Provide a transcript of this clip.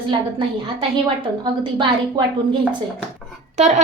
लागत नाही. आता हे वाटण अगदी बारीक वाटून घ्यायचंय. तर.